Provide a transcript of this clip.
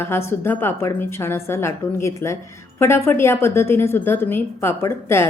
हा सुद्धा पापड मी छान असा लाटून घेतला आहे. फटाफट या पद्धतीने सुद्धा तुम्ही पापड तयार.